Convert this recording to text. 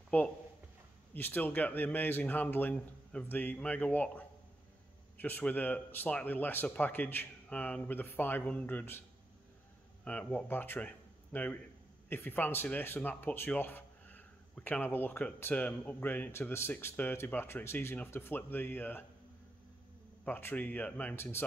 But you still get the amazing handling of the Megawatt, just with a slightly lesser package and with a 500 watt battery. Now, if you fancy this and that puts you off, we can have a look at upgrading it to the 630 battery. It's easy enough to flip the battery mounting.